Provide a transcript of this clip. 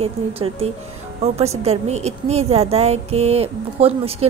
इतनी चलती, और ऊपर से गर्मी इतनी ज़्यादा है कि बहुत मुश्किल।